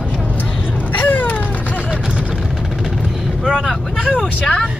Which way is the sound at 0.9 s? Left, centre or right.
Left.